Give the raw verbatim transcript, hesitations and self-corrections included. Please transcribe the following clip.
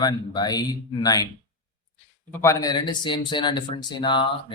By nine. இப்போ பாருங்க, ரெண்டு சேம் சைனா டிஃப்ரெண்ட் சைனா?